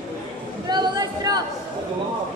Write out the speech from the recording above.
Bravo, Lestra!